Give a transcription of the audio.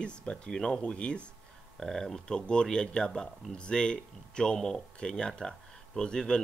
Is, but you know who he is. Mtogoria Jaba, Mzee Jomo Kenyatta. It was even